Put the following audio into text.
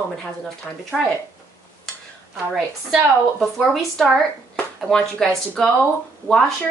And has enough time to try it. All right, so before we start, I want you guys to go wash your